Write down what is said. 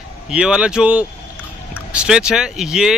ये वाला जो स्ट्रेच है ये।